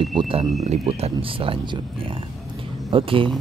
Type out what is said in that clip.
Liputan-liputan selanjutnya. Oke.